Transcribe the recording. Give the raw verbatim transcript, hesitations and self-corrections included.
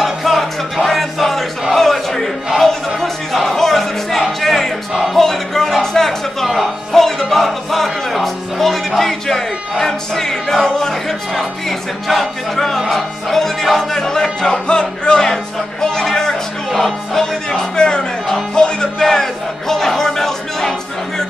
The cocks of the grandfathers of poetry, holy the pussies of the whores of Saint James, holy the groaning saxophone, holy the bop apocalypse, holy the D J, M C, marijuana hipsters, peace and junk and drums, holy the all-night electro, punk brilliance, holy the art school, holy the experiment, holy the bed, holy Hormel's millions for queer.